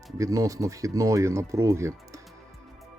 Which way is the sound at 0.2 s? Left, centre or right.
Centre.